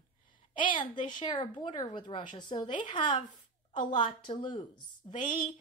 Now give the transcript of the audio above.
And they share a border with Russia, so they have a lot to lose. They